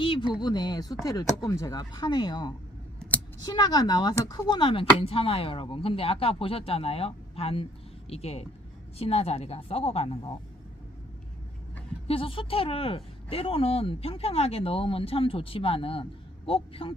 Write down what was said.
이 부분에 수태를 조금 제가 파네요. 신화가 나와서 크고 나면 괜찮아요, 여러분. 근데 아까 보셨잖아요. 이게 신화 자리가 썩어가는 거. 그래서 수태를 때로는 평평하게 넣으면 참 좋지만은 꼭